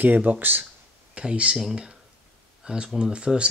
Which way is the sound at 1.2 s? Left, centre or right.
Right.